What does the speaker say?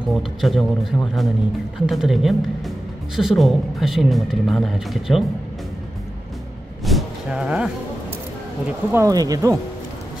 독자적으로 생활하는 이 판다들에겐 스스로 할 수 있는 것들이 많아야 좋겠죠. 자, 우리 푸바오에게도.